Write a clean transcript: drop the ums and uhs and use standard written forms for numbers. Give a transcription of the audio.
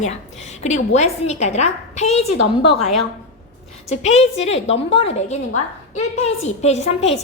아니라. 그리고 뭐 했습니까, 얘들아? Page number가요. 즉 페이지를 넘버를 매기는 거야. 1페이지, 2페이지, 3페이지.